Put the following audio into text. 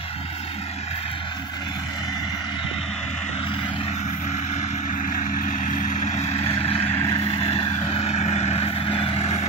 (no speech)